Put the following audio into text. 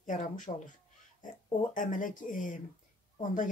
Yaranmış olur. O əmələ onda.